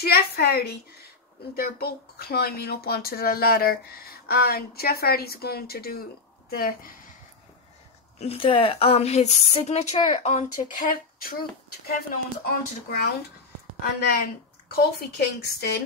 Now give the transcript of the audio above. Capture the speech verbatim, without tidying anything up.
Jeff Hardy, they're both climbing up onto the ladder, and Jeff Hardy's going to do the the um his signature onto Kev through to Kevin Owens onto the ground, and then Kofi Kingston.